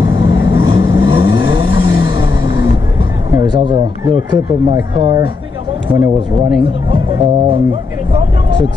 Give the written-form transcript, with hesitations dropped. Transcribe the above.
There's also a little clip of my car when it was running. So